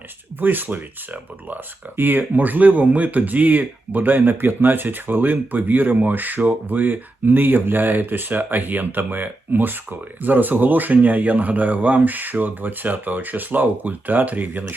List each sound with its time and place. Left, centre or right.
0.3 s speech: right